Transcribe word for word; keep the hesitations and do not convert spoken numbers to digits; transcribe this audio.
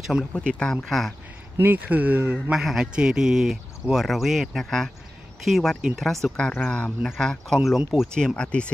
ชมและผู้ติดตามค่ะ นี่คือมหาเจดีย์วรเวทนะคะ ที่วัดอินทรสุการามนะคะ ของหลวงปู่เจียมอติ